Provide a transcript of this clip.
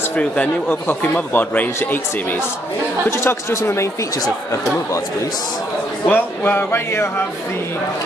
Through their new overclocking motherboard range, the 8 series. Could you talk us through some of the main features of the motherboards, please? Well, right here I have the